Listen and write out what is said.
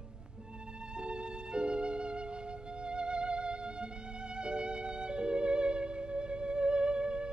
(no speech)